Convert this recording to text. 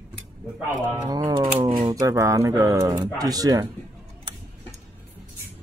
然后再把那个地线。